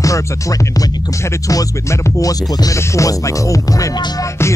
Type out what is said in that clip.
Herbs are threatened, wetting competitors with metaphors, cause metaphors like old women.